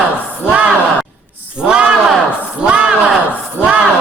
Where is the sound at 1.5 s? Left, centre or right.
Centre.